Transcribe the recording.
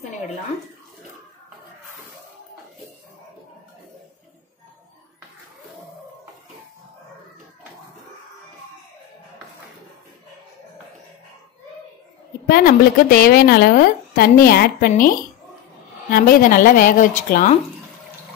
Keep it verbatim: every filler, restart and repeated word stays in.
பண்ணி விடலாம். இப்போ நம்மளுக்கு தேவையான அளவு தண்ணி ஆட் பண்ணி நம்ம இதை நல்லா வேக வச்சுக்கலாம்.